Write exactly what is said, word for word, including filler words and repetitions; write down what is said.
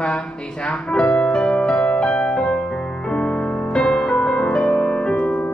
Thì sao?